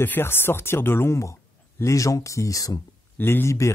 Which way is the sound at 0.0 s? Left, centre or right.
Left.